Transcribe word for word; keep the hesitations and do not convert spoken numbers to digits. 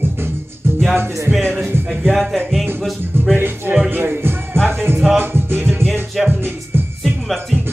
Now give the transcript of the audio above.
Got the Spanish, I got the English ready for you. I can talk even in Japanese. Sigma.